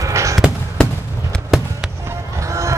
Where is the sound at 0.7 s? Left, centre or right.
Centre.